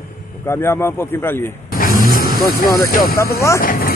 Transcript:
Vou caminhar mais um pouquinho pra ali. Continuando aqui, ó, tava lá.